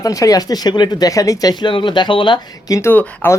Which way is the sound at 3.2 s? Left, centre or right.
Left.